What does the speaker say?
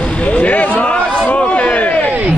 Is not smoking!